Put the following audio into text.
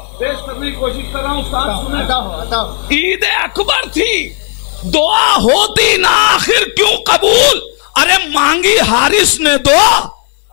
पेश करने की कोशिश कर रहा हूँ, साथ सुने। ईद अकबर थी, दुआ होती ना आखिर क्यों कबूल। अरे मांगी हारिस ने दुआ।